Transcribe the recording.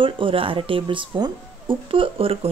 ஒரு அரை table spoon, உப்பு ஒரு